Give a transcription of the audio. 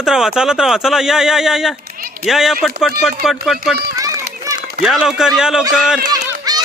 राहा, चालत राहा. चला, या या या या या या, पट पट पट पट पट पट, या लवकर, या लवकर.